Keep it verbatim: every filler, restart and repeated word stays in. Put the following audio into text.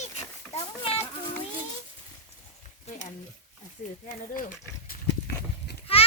ต้องแม่ตุ้ย ไปอันอันซื้อแค่นั้นเด้อ